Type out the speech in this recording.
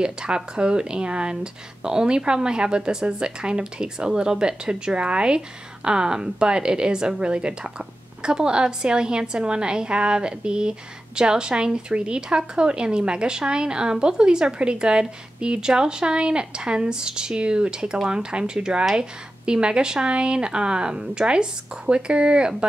Top coat, and the only problem I have with this is it kind of takes a little bit to dry, but it is a really good top coat. A couple of Sally Hansen one, I have the Gelshine 3D top coat and the Mega Shine. Both of these are pretty good. The Gelshine tends to take a long time to dry. The Mega Shine dries quicker, but